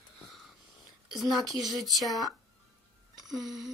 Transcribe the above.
Znaki życia.